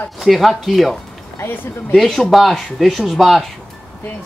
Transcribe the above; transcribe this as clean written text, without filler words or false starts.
Serrar aqui, ó. Aí esse do meio. Deixa o baixo, deixa os baixos. Entendi.